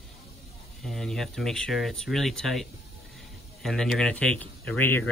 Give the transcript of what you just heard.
And you have to make sure it's really tight. And then you're going to take a radiograph.